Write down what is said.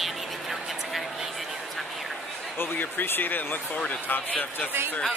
Candy that you don't get to kind of eat any other time of year. Well, we appreciate it and look forward to Top Chef Just Desserts.